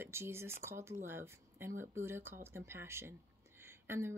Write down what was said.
What Jesus called love and what Buddha called compassion, and the